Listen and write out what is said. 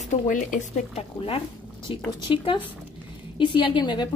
Esto huele espectacular, chicos, chicas. Y si alguien me ve por